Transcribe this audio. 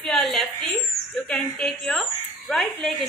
If you are lefty, you can take your right leg.